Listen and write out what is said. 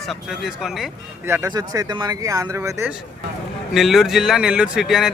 Subscribe చేసుకోండి. ఇది address వచ్చి అయితే మనకి ఆంధ్రప్రదేశ్ నెల్లూరు జిల్లా నెల్లూరు సిటీ అనేది.